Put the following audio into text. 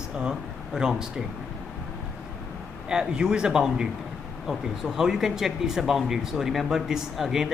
A wrong statement. U is a bounded. Okay, so how you can check this a bounded? So remember this again.